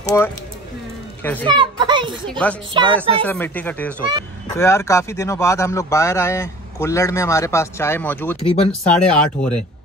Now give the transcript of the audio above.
और कैसे? बस इसमें सिर्फ मिट्टी का टेस्ट होता है। तो यार काफ़ी दिनों बाद हम लोग बाहर आए हैं, कुल्हड़ में हमारे पास चाय मौजूद। तकरीबन 8:30 हो रहे हैं।